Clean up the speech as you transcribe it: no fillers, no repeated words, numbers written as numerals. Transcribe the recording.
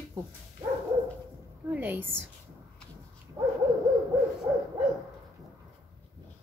Olha isso.